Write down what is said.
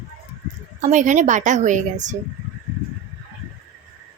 আমার এখানে বাটা হয়ে গেছে।